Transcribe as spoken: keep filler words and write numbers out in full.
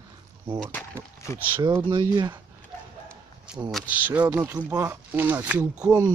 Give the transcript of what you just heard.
От. Тут ще одна є. От, ще одна труба. Вона цілком.